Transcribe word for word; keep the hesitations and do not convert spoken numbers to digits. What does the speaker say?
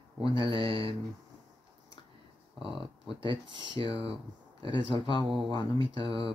Unele uh, puteți uh, rezolva o anumită